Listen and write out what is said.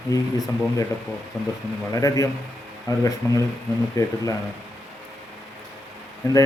ഈ സംഭവം കേട്ടപ്പോൾ സന്തോഷം തോന്നി. വളരെയധികം ആ ഒരു വിഷമങ്ങൾ നമ്മൾ കേട്ടിട്ടുള്ളതാണ്. എന്തായാലും.